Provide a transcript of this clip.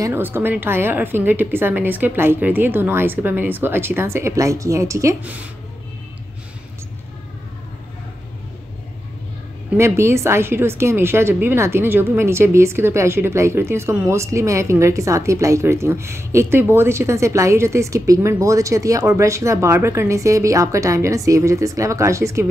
है ना, उसको मैंने उठाया और फिंगर टिप के साथ मैंने इसको अप्लाई कर दिया। दोनों आइज़ के ऊपर मैंने इसको अच्छी तरह से अप्लाई किया है, ठीक है। मैं base eye shadow उसके हमेशा जब भी बनाती हूँ ना, जो भी मैं नीचे बेस के तौर पे eye shadow apply करती हूँ उसको मोस्टली मैं फिंगर के साथ ही अप्लाई करती हूँ। एक तो ये बहुत अच्छी तरह से अप्लाई हो जाती है, इसकी पिगमेंट बहुत अच्छी आती है और ब्रश के साथ बार बार करने से भी आपका टाइम जो है ना सेव हो जाता है। इसके अलावा काशिश की।